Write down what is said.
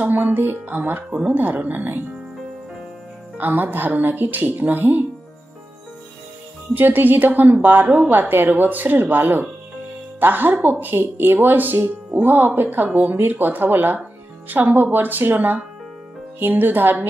সম্বন্ধে আমার কোনো ধারণা নাই। আমার ধারণা কি ঠিক নহে? জ্যোতিষী তখন 12 বা 13 বৎসরের বালক, তাহার পক্ষে এ বয়সে উহা অপেক্ষা গম্ভীর কথা বলা সম্ভবপর ছিল না। হিন্দু ধার্মিক।